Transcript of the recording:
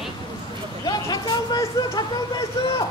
야, 가까운 베이스, 가까운 베이스!